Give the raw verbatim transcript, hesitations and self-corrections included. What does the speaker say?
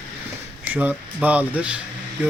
Şu an bağlıdır.